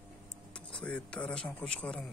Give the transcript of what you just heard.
97 Arashan qo'chqorimiz.